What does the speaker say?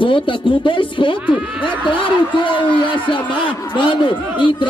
Conta com 2 contos, é claro que eu ia chamar, mano,